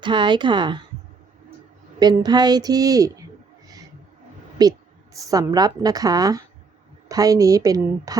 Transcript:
ท้ายค่ะ เป็นไพ่ที่ ปิดสำรับนะคะ ไพ่นี้เป็นไพ่